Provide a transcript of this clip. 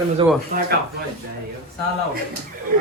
તમે જુઓ. સા લાવો.